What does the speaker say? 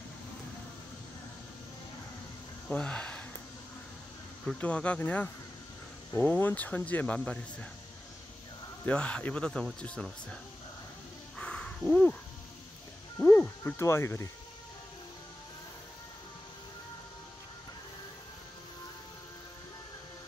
와, 불두화가 그냥 온 천지에 만발했어요. 야, 이보다 더 멋질 순 없어요. 우, 불두화의 거리.